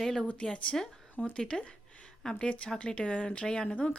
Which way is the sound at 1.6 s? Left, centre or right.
Left.